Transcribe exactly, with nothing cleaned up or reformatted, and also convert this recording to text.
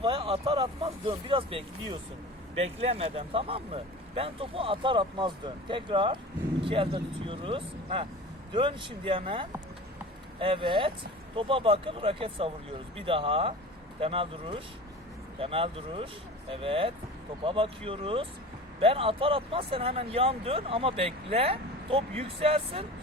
Havaya atar atmaz dön. Biraz bekliyorsun. Beklemeden, tamam mı? Ben topu atar atmaz dön. Tekrar iki elde tutuyoruz. Heh. Dön şimdi hemen. Evet. Topa bakıp raket savuruyoruz. Bir daha. Temel duruş. Temel duruş. Evet. Topa bakıyoruz. Ben atar atmaz sen hemen yan dön ama bekle. Top yükselsin.